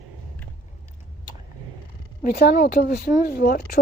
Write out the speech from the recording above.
Bir tane otobüsümüz var. Çok